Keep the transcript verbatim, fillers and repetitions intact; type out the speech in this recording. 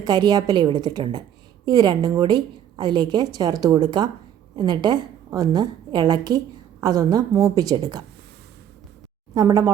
കരിയാപ്പിലയും എടുത്തിട്ടുണ്ട്. ഇത് രണ്ടും കൂടി അതിലേക്ക് ചേർത്ത് കൊടുക്കാം. എന്നിട്ട് ഒന്ന് ഇളക്കി അതൊന്ന് മൂപ്പിച്ചെടുക്കാം. നമ്മുടെ.